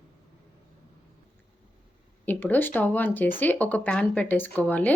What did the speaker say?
ఇప్పుడు stove on చేసి ఒక ప్యాన్ పెట్టేసుకోవాలి.